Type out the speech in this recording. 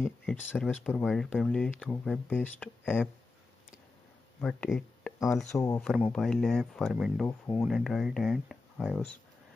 Its service provided primarily through web-based app, but it also offer mobile app for Windows Phone, Android and iOS.